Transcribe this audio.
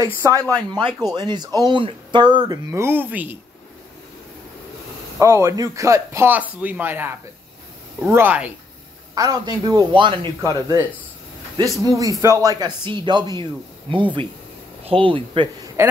They sidelined Michael in his own third movie. Oh, a new cut possibly might happen. Right. I don't think people want a new cut of this. This movie felt like a CW movie. Holy frick. And